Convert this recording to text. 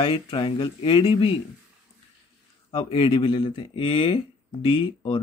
Triangle ADB। अब ADB ले लेते हैं, AD और।